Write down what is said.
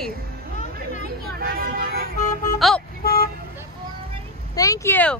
Oh, thank you.